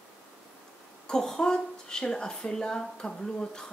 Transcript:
כוחות של אפלה קבלו אותך.